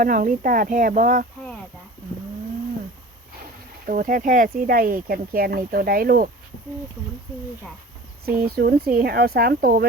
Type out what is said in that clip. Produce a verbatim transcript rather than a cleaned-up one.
น้องลิตาแท้บ่ แท้จ้ะ อืมตัวแท้ๆสิได้แคนๆนี่ตัวใดลูก สี่ศูนย์สี่จ้ะ สี่ศูนย์สี่ให้เอาสามตัวไป